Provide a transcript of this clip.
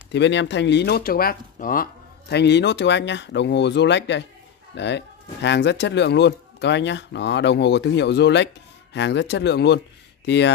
Thì bên em thanh lý nốt cho các bác. Đó, thanh lý nốt cho các bác nhá. Đồng hồ Rolex đây. Đấy, hàng rất chất lượng luôn các bác nhá. Đó, đồng hồ của thương hiệu Rolex, hàng rất chất lượng luôn. Thì